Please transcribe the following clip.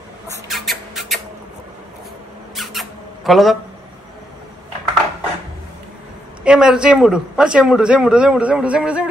ખોલો તો. એ મારું ચેમુડું, મારું ચેમુડું, ચેમુડું, ચેમુડું, ચેમુડું, ચેમુડું, ચેમુડું.